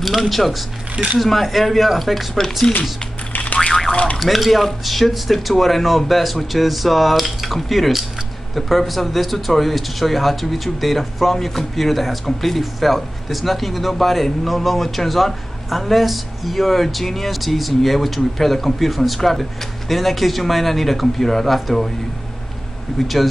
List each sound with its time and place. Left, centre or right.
0.0 s speech: centre
3.5 s boing: centre
3.9 s speech: left
4.2 s speech: centre
22.9 s speech: centre